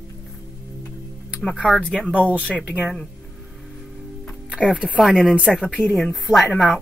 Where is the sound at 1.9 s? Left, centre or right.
Centre.